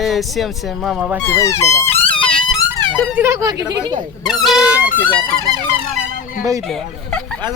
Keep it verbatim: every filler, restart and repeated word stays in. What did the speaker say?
Same same मामा भाची बघितलं का? तुमची दाखवा की. ठीक आहे, दोघं पण सारखेच आहे आपण. बघितलं.